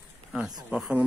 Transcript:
Evet, bakalım.